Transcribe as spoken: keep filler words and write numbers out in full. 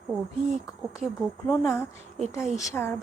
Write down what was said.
অভিক ওকে বকলো না, এটা ঈশার।